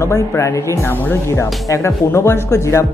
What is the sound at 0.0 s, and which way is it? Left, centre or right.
Speech, left.